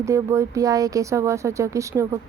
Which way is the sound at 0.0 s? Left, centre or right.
Centre.